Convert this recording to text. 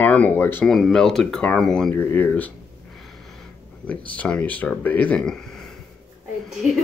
Caramel, like someone melted caramel into your ears. I think it's time you start bathing. I do.